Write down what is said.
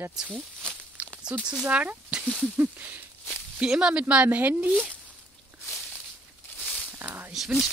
Dazu, sozusagen. Wie immer mit meinem Handy. Ja, ich wünsche